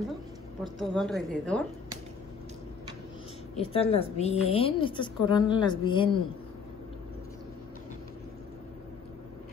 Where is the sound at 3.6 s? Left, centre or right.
Centre.